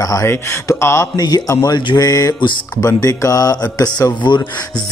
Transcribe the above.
रहा है, तो आपने ये अमल जो है उस बंदे का तसव्वुर।